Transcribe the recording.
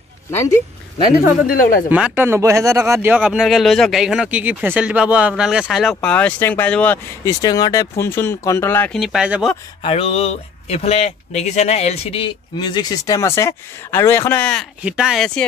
90,000 দিলে ওলাই যাব। মাত্ৰ 90,000 টকা দিয়ক, আপোনালোকে লৈ যাওক। গাড়ীখনৰ কি কি ফেচিলিটি পাব আপোনালোকে চাই লওক। পাৱাৰ ষ্টেৰিং পাই যাব, ষ্টেৰিঙতে ফোন চোন কণ্ট্ৰলাৰখিনি পাই যাব। আৰু এইফালে দেখিছেনে, LCD music system আছে। আৰু এখন হিটাৰ AC।